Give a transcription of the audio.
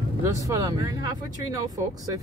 Just follow me. We're in Half Way Tree now, folks. So if